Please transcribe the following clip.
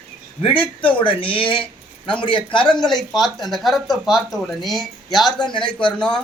விழித்த உடனே நம்முடைய கரங்களை பார்த்து, அந்த கரத்தை பார்த்த உடனே யார் தான் நினைக்கு வரணும்?